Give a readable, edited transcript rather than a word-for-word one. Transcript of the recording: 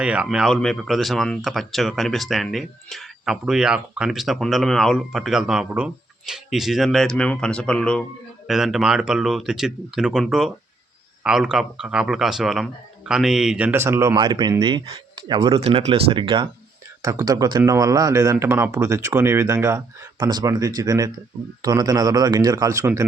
మేము ఆవులు మేపే ప్రదేశం అంతా పచ్చగా కనిపిస్తాయండి. అప్పుడు కనిపిస్తున్న కొండలు మేము ఆవులు పట్టుకెళ్తాం. అప్పుడు ఈ సీజన్లో అయితే మేము పనసపళ్ళు లేదంటే మామిడి పళ్ళు తెచ్చి తినుకుంటూ ఆవులు కాపలా కాసేవాళ్ళం. కానీ ఈ జనరేషన్లో మారిపోయింది, ఎవరు తినట్లేదు సరిగ్గా. తక్కువ తక్కువ తినడం వల్ల, లేదంటే మనం అప్పుడు తెచ్చుకొని ఈ విధంగా పనసపండు తెచ్చి తినే తొన తిన్న తర్వాత గింజలు కాల్చుకొని తినే.